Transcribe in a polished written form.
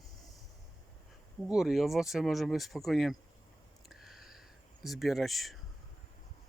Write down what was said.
U góry i owoce możemy spokojnie zbierać.